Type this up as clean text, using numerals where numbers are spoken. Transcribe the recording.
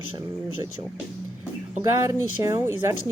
Naszym życiu. Ogarnij się i zacznij.